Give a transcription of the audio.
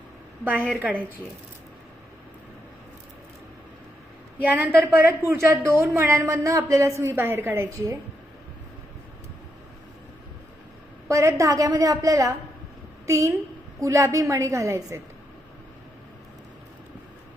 बाहेर काढायची आहे. यानंतर परत पुढच्या 2 मण्यांमधनं आपल्याला सुई बाहेर काढायची आहे. परत धाग्यामध्ये आपल्याला 3 गुलाबी मणी घालायचे आहेत.